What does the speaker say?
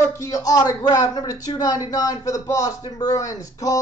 Rookie autograph number 299 for the Boston Bruins,